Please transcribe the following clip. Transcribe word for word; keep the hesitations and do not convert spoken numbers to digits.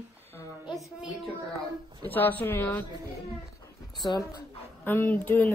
It's me. It's also me on. So I'm doing.